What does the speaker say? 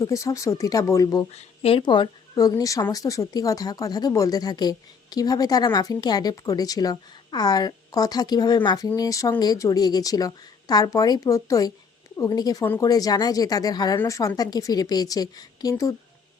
তোকে সব সত্যিটা বলবো। এরপর অগ্নি সমস্ত সত্যি কথা কথাকে বলতে থাকে, কিভাবে তারা মাফিনকে অ্যাডপ্ট করেছিল আর কথা কিভাবে মাফিনের সঙ্গে জড়িয়ে গেছিল। তারপরেই প্রত্যয় অগ্নিকে ফোন করে জানায় যে তাদের হারানো সন্তানকে ফিরে পেয়েছে, কিন্তু।